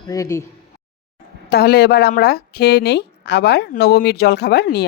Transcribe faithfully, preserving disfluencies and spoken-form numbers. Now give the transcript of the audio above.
Ready. তাহলে এবার আমরা খেয়ে নেই, আবার নবমীর জলখাবার নিয়ে।